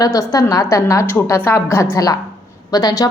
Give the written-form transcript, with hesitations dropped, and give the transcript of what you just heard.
करत असताना त्यांना छोटासा अपघात झाला व त्यांच्या.